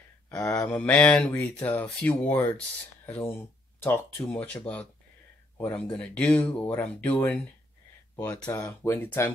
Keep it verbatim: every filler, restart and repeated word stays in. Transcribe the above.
I'm a man with a few words. I don't talk too much about what I'm gonna do or what I'm doing, but uh, when the time